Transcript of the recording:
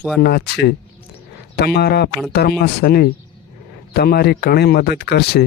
આપવાના છે. તમારા ભણતરમાં શનિ તમારી ઘણી મદદ કરશે.